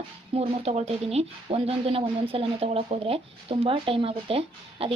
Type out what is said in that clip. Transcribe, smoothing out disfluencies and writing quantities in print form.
ಮೂರು ಮೂರು ತೊಗೊಳ್ತಾ ಇದ್ದೀನಿ. ಒಂದೊಂದನ್ನ ಒಂದೊಂದು ಸಲನೇ ತೊಗೊಳಕ್ಕೆ ಹೋದರೆ ತುಂಬ ಟೈಮ್ ಆಗುತ್ತೆ. ಅದಕ್ಕೆ.